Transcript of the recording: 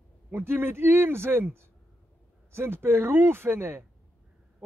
Und die mit ihm sind, sind Berufene.